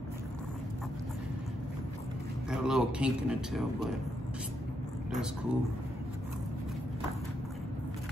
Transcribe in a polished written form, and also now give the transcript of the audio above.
Got a little kink in the tail, but that's cool.